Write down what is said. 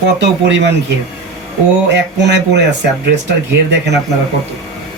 কত পরিমাণ ঘের, ও এক কোনায় পড়ে আছে। আর ড্রেসটার ঘের দেখেন আপনারা কত।